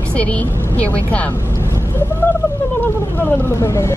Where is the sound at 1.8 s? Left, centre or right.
Left.